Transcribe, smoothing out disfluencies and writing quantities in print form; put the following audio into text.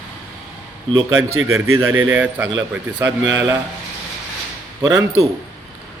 लोकांची गर्दी झालेली आहे, चांगला प्रतिसाद मिळाला. परंतु